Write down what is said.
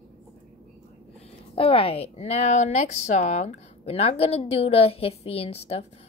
Alright, now next song. We're not gonna do the hiffy and stuff.